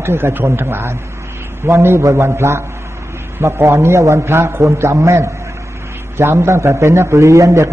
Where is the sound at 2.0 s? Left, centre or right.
Right.